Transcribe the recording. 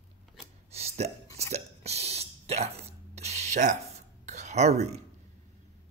Steph, the Chef Curry.